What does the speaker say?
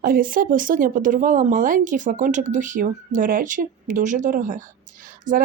А від себе Соня подарувала маленький флакончик духів, до речі, дуже дорогих. Зараз.